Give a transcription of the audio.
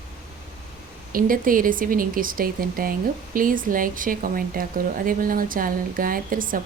ಇಂಡത്തെ ಈ ರೆಸಿಪಿ ನಿಂಗೆ ಇಷ್ಟ ಐತಂಟಾಯಂಗ್ please like, share, comment ಹಾಕರು. അതേപോലെ ഞങ്ങൾ ಚಾನಲ್ ಗಾಯತ್ರಿ.